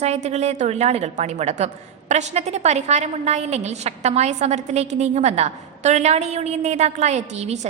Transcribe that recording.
പഞ്ചായത്തുകളിലെ തൊഴിലാളികൾ പണിമുടക്കും. പ്രശ്നത്തിന് പരിഹാരമുണ്ടായില്ലെങ്കിൽ ശക്തമായ സമരത്തിലേക്ക് നീങ്ങുമെന്ന് തൊഴിലാളി യൂണിയൻ നേതാക്കളായ TV.